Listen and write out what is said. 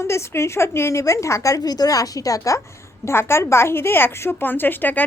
Screenshot নিয়ে নেবেন। ঢাকার ভিতরে 80 টাকা, ঢাকার বাহিরে 150 টাকা।